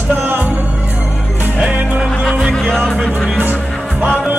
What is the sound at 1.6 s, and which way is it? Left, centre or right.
Music, right.